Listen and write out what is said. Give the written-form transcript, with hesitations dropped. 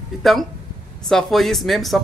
Então, só foi isso mesmo, só.